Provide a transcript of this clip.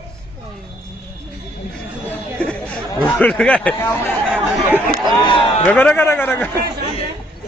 भूल गए। रुको रुको रुको रुको।